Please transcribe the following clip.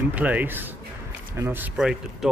In place, and I've sprayed the